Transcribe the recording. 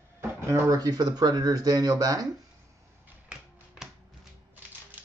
And a rookie for the Predators, Daniel Bang.